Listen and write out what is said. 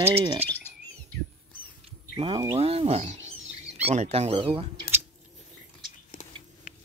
Máu quá mà. Con này căng lửa quá.